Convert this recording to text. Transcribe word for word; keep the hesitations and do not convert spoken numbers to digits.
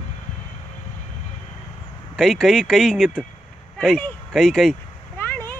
ಕೈ ಕೈ ಕೈ ಹಿಂಗಿತ್ತು, ಕೈ ಕೈ ಕೈ. ರಾಣಿ.